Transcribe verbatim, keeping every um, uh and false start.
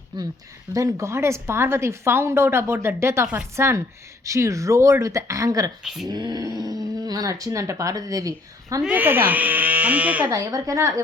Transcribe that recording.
When Goddess Parvati found out about the death of her son, she roared with anger. అని అరిచిందంట పార్వతీదేవి. అంతే కదా, అంతే కదా, ఎవరికైనా.